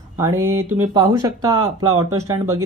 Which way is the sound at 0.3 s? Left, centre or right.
Right.